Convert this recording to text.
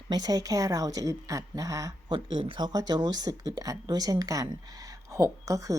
ไม่ใช่แค่เราจะอึดอัดนะคะ คนอื่นเขาก็จะรู้สึกอึดอัดด้วยเช่นกัน 6 ก็คือ